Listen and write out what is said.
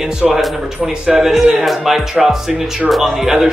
Insole has number 27, and then it has Mike Trout's signature on the other